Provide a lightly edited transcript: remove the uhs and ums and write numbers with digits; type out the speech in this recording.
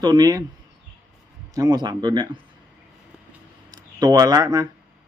ตัวนี้ ทั้งหมดสามตัวเนี้ย ตัวละนะ